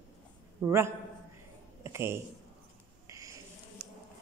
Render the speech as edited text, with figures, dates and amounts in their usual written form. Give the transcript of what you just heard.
R. Okay.